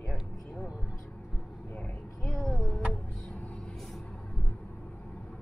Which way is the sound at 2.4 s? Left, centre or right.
Centre.